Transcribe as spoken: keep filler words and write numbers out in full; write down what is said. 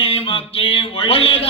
ನೇಮಕ್ಕೆ ಒಳ್ಳೆಯದ.